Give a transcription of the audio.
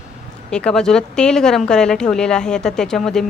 एका बाजूला तेल गरम करायला ठेवलेलं आहे. आता त्याच्यामध्ये.